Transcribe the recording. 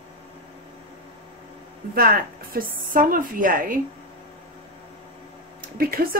that for some of you, because